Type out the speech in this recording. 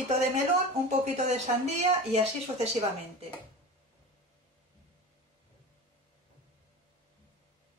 De melón, un poquito de sandía y así sucesivamente.